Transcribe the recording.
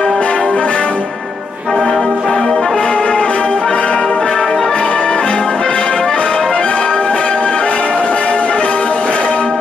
(no speech)